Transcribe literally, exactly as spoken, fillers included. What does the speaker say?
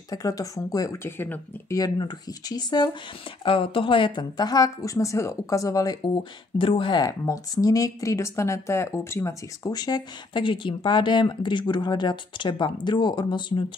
Takhle to funguje u těch jednoduchých čísel. Tohle je ten tahák, už jsme si ho ukazovali u druhé mocniny, který dostanete u přijímacích zkoušek, takže tím pádem, když budu hledat třeba druhou odmocninu.